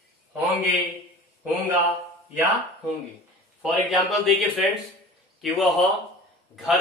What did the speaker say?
होंगे, होंगा या होंगे। फॉर एग्जाम्पल देखिए फ्रेंड्स कि वह घर।